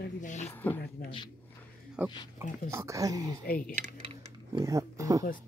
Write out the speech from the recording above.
99 is $3.99. Okay. 5 plus 3 is 8. Yeah. And plus.